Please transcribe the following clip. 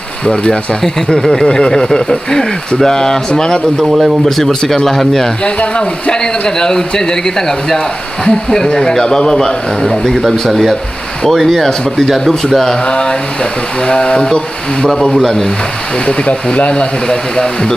Luar biasa. Sudah semangat untuk mulai membersih-bersihkan lahannya. Ya karena hujan ini, terkendala hujan, jadi kita nggak bisa. Nggak apa-apa Pak. Yang penting kita bisa lihat. Oh ini ya, seperti jadup sudah. Nah, ini jadupnya. Untuk berapa bulan ini? Untuk 3 bulan langsung dikasihkan. Untuk